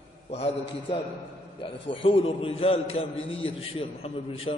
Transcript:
وهذا الكتاب يعني فحول الرجال كان بنية الشيخ محمد بن شام.